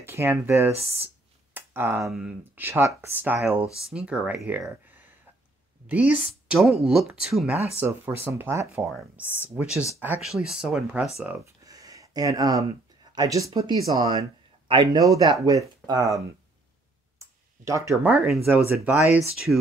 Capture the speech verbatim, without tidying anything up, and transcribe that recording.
Canvas um, Chuck style sneaker right here. These don't look too massive for some platforms, which is actually so impressive. And um, I just put these on. I know that with um, Doctor Martens, I was advised to